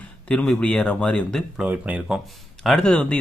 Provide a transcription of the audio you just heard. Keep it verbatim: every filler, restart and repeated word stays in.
திரும்ப இப்படி ஏறுற மாதிரி வந்து ப்ரொவைட் பண்ணியிருக்கோம். அடுத்தது வந்து.